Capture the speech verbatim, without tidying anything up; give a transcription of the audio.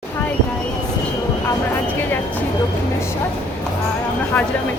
Hi guys, তো আমরা আজকে যাচ্ছি দক্ষিণেশ্বর, আর আমরা হাজরা।